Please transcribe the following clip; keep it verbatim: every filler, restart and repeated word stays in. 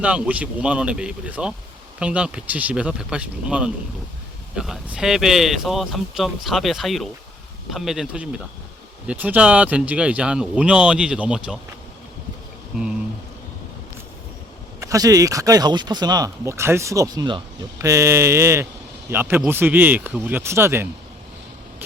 평당 오십오만 원에 매입을 해서 평당 백칠십에서 백팔십육만 원 정도, 약 한 세 배에서 삼 점 사 배 사이로 판매된 토지입니다. 이제 투자된 지가 이제 한 오 년이 이제 넘었죠. 음, 사실 이 가까이 가고 싶었으나 뭐 갈 수가 없습니다. 옆에 이 앞에 모습이 그 우리가 투자된.